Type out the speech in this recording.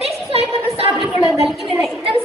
തദ്ദേശ സ്വയംഭരണ സ്ഥാപനങ്ങളോ നൽകി വരുന്ന ഇത്തരം.